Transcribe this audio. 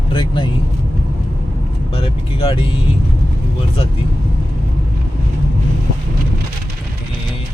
Trek नाही, बऱ्यापैकी गाडी वर जाती. आणि